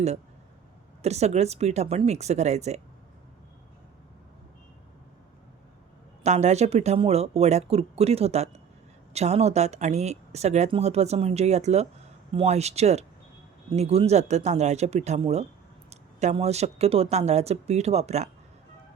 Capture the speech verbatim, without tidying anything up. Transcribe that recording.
तर सगळंच पीठ आपण मिक्स करायचं आहे. तांदळाच्या पिठामुळं वड्या कुरकुरीत होतात, छान होतात आणि सगळ्यात महत्त्वाचं म्हणजे यातलं मॉइश्चर निघून जातं तांदळाच्या पिठामुळं. त्यामुळं शक्यतो तांदळाचं पीठ वापरा.